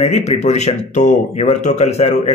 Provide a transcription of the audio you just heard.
అనేది ప్రిపోజిషన్. తో, ఎవరితో కలిశారు?